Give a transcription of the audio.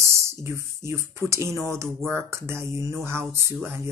You've put in all the work that you know how to, and